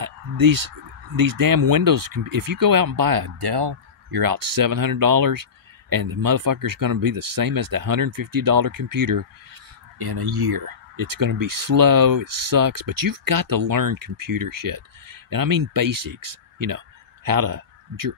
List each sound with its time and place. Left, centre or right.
0.0 s speech: right